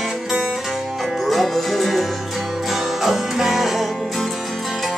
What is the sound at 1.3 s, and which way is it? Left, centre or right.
Music, centre.